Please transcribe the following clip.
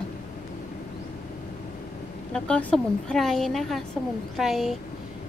แล้วก็สมุนไพรนะคะ สมุนไพร